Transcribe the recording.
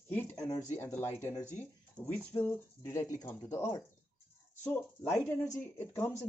Heat energy and the light energy, which will directly come to the earth. So light energy, it comes in.